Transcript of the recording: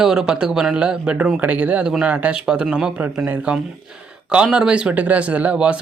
ஒரு 10க்கு 12 பெட்ரூம் கிடைக்குது. அதுக்குண்டான அட்டாச் பாத்ரூம் நம்ம ப்ரொவைட் பண்ணியிருக்கோம். கார்னர் வைஸ் வெட்டு கிராஸ் இதில் வாஸ்து.